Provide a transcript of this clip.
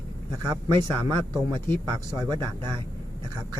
นะครับ ไม่สามารถตรงมาที่ปากซอยวัดด่านได้นะครับ